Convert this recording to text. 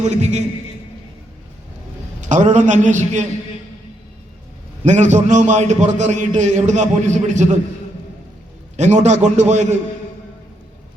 വിളിപ്പിക്കുക, അവരോടൊന്ന് അന്വേഷിക്കുക. നിങ്ങൾ സ്വർണവുമായിട്ട് പുറത്തിറങ്ങിയിട്ട് എവിടുന്നാ പോലീസ് പിടിച്ചത്? എങ്ങോട്ടാ കൊണ്ടുപോയത്?